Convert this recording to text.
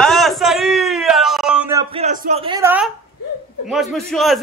Ah, salut! Alors, on est après la soirée, là. Moi, je me suis rasé.